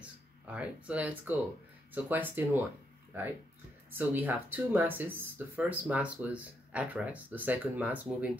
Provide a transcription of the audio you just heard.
All right, so let's go. So question one, right? So we have two masses. The first mass was at rest, the second mass moving.